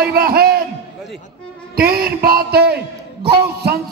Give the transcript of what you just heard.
बहन, तीन बातें गौ।